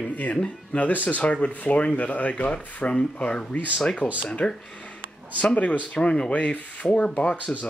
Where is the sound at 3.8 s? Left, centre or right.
Centre.